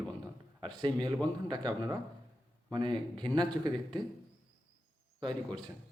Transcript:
মেলবন্ধন। আর সেই মেলবন্ধনটাকে আপনারা মানে ঘৃণার চোখে দেখতে তৈরি করছেন।